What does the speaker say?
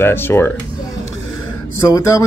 That short. So with that